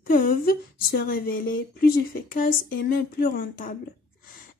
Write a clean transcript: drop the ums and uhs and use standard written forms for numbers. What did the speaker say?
Peuvent se révéler plus efficaces et même plus rentables.